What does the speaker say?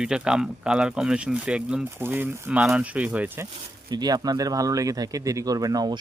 দুইটা colour combination কিন্তু একদম খুবই মানানসই হয়েছে। যদি আপনাদের ভালো লেগে থাকে দেরি করবেন না, অবশ্যই।